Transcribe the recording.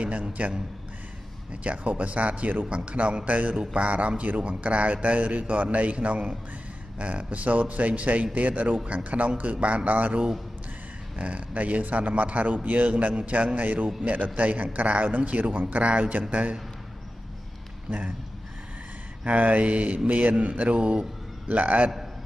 នឹងអញ្ចឹង ចក្ខុប្រសាទជារូបខាងក្នុងទៅ រូបារម្មណ៍ជារូបខាងក្រៅទៅ ឬក៏នៃក្នុងប្រសូតផ្សេងផ្សេងទៀត រូបខាងក្នុងគឺបានដល់រូបដែលយើងសន្មតថារូបយើងនឹងអញ្ចឹង ហើយរូបអ្នកដតីខាងក្រៅហ្នឹងជារូបខាងក្រៅអញ្ចឹងទៅណា។ ហើយមានរូបល្អិត។